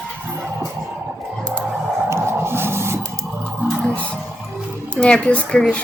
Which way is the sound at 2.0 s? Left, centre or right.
Right.